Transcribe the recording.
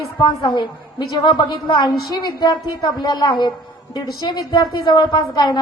Response आहे. मी जेव्हा बघितलं, 80 विद्यार्थी तबल्याला आहेत, 150 विद्यार्थी जवळपास गायनाला.